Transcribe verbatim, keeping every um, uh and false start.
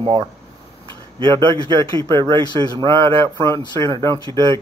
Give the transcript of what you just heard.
Are. Yeah, Dougie's got to keep that racism right out front and center, don't you, Doug?